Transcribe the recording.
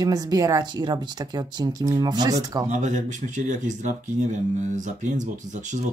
Będziemy zbierać i robić takie odcinki mimo wszystko. Nawet jakbyśmy chcieli jakieś zdrapki, nie wiem, za 5 zł, za 3 zł.